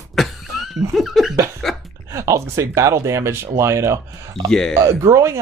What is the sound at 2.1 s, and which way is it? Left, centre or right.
Speech, right.